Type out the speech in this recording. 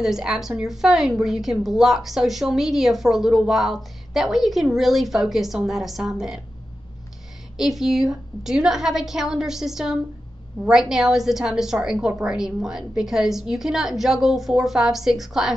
Those apps on your phone where you can block social media for a little while. That way you can really focus on that assignment. If you do not have a calendar system, right now is the time to start incorporating one, because you cannot juggle 4, 5, 6 classes.